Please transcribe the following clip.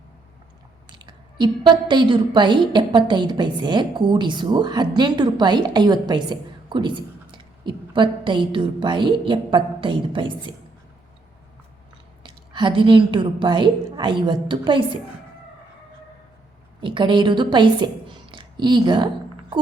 25 ರೂಪಾಯಿ 75 ಪೈಸೆ ಕೂಡಿಸು 18 ರೂಪಾಯಿ 50 ಪೈಸೆ. ಕೂಡಿಸಿ 25 ರೂಪಾಯಿ 75 ಪೈಸೆ, 18 ರೂಪಾಯಿ 50 ಪೈಸೆ. ಈ ಕಡೆ ಇರುವುದು ಪೈಸೆ. ಈಗ.